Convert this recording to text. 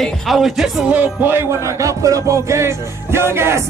I was just a little boy when I got put up on game. Young ass.